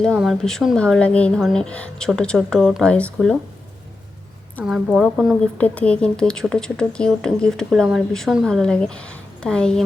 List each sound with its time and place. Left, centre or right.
0.0 s a woman's voice: centre
4.6 s a woman's voice: centre